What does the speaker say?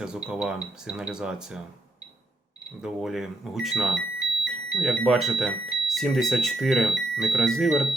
Звукова сигналізація доволі гучна. Ну, як бачите, 74 мікрозиверт.